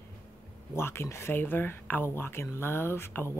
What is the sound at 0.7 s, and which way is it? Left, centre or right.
Speech, left.